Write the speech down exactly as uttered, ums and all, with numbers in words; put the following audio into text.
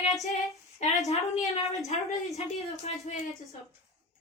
গেছে, একটা ঝাড়ু নিয়ে নাও, ঝাড়ুটা দিয়ে ঝাঁটিয়ে দাও, কাজ হয়ে গেছে সব।